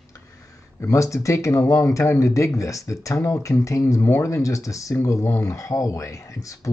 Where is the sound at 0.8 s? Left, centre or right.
Left.